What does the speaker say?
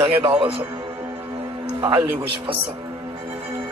나와서 알리고 싶었어.